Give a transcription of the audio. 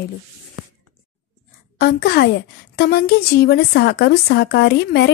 අංක 6. තමන්ගේ ජීවන සහකරු සහකාරිය.